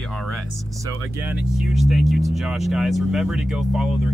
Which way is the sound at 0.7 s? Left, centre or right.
Right.